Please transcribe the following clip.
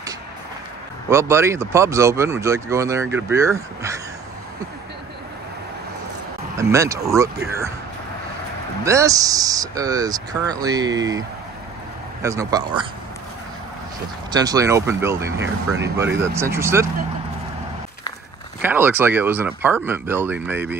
Well, buddy, the pub's open. Would you like to go in there and get a beer? I meant a root beer. This is currently has no power. So potentially an open building here for anybody that's interested. It kind of looks like it was an apartment building, maybe.